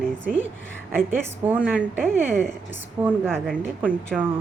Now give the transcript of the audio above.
అనేసి. అయితే స్పూన్ అంటే స్పూన్ కాదండి, కొంచెం.